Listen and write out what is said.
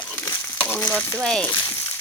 ปรุงรสด้วย